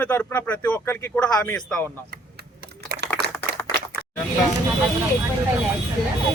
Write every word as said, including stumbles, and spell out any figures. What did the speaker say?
తరపున ప్రతి ఒక్కరికి కూడా హామీ ఇస్తా ఉన్నాం. Eight point five lakhs.